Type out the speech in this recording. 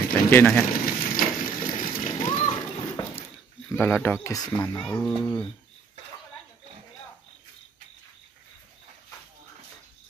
Cái trên này ha. Ba là đó cái mà nó.